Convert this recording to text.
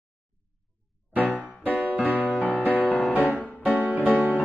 (no speech)